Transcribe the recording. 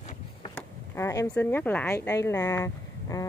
Em xin nhắc lại, đây là.